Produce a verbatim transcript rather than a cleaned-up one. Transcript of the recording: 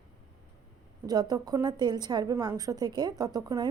যতক্ষণ না তেল ছাড়বে মাংস থেকে ততক্ষণ আমি।